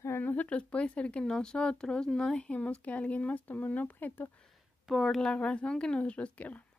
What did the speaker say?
Para nosotros puede ser que nosotros no dejemos que alguien más tome un objeto por la razón que nosotros queramos.